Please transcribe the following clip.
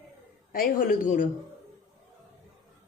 এই হলুদ গুঁড়ো।